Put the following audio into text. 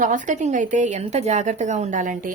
cross cutting అయితే ఎంత జాగ్రత్తగా ఉండాలంటే